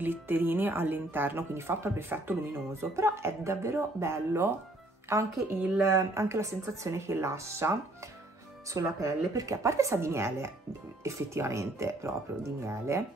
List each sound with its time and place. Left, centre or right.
0.0 s speech: right
8.7 s a woman's voice: right